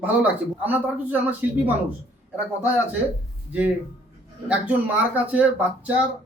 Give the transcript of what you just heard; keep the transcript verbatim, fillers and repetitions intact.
ভালো লাগছে। আমরা তো আর কিছু, আমরা শিল্পী মানুষ। একটা কথাই আছে যে একজন মার কাছে বাচ্চার।